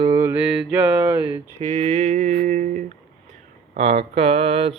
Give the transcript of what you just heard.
চলে যায় ছেয়ে। আকাশ।